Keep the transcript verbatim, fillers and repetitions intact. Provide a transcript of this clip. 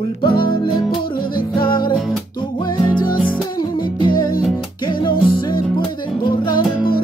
Culpable por dejar tus huellas en mi piel que no se pueden borrar.